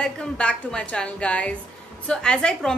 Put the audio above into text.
Welcome back to my channel, guys. So as I promised.